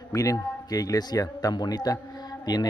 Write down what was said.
Miren qué iglesia tan bonita tiene.